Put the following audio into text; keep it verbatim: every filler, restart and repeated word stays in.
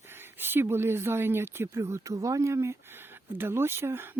Всі були зайняті приготуваннями, вдалося.